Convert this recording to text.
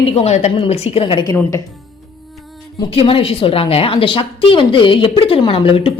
வேண்டிக்கோங்க அந்த தன்மை நம்மளுக்கு சீக்கிரம் கிடைக்கணும்ட்டு. முக்கியமான விஷயம் சொல்றாங்க, அந்த சக்தி வந்து எப்படி தெரியுமா நம்மளை விட்டு